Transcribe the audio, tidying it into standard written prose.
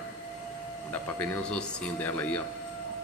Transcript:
Não dá pra ver nem os ossinhos dela aí, ó.